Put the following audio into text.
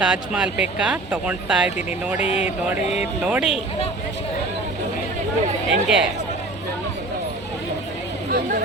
ತಾಜ್ ಮಹಲ್ ಬೇಕಾ? ತೊಗೊಳ್ತಾ ಇದ್ದೀನಿ. ನೋಡಿ ನೋಡಿ ನೋಡಿ ಹೆಂಗೆ.